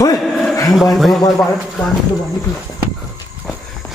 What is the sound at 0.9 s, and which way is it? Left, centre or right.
Speech, centre.